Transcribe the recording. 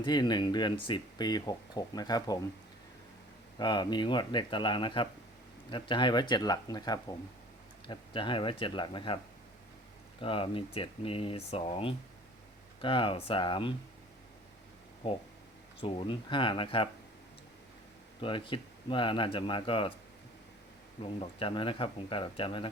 ที่ 1 เดือน 10 ปี 66 นะครับผม ก็มีงวดเลขตารางนะครับก็จะให้ไว้ 7 หลักนะครับผม ก็จะให้ไว้ 7 หลักนะครับ ก็มี 7 มี 2 9 3 6 0 5 นะครับ ตัวคิดว่าน่าจะมาก็ ลงดอกจันไว้นะครับ ผมกาดอกจันไว้นะ